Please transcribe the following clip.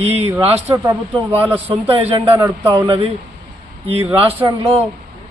ఈ రాష్ట్ర ప్రభుత్వం వాళ్ళ సొంత ఎజెండా నడుపుతా ఉన్నది. ఈ రాష్ట్రంలో